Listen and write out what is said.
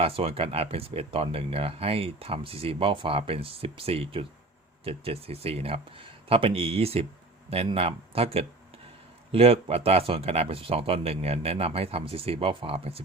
ส่วนการอัดเป็น 11 ต่อ 1เนี่ยให้ทำ cc เบ้าฝาเป็น 14.77 cc นะครับ ถ้าเป็น E 20แนะนำถ้าเกิด เลือกอัตราส่วนการอัดเป็น 12 ต่อ 1เนี่ยแนะนำให้ทำ cc เบ้าฝาเป็น